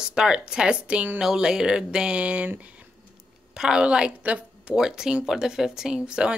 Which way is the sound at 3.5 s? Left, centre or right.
Centre.